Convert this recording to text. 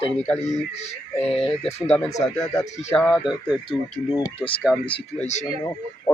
Technically, the fundamentals that he had to look, to scan the situation. No?